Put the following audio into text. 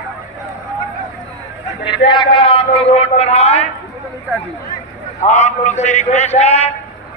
कृपया कर आप लोग रोड पर ना आए, आप लोग से रिक्वेस्ट है।